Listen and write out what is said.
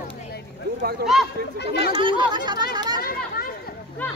दूर भाग थोड़ा।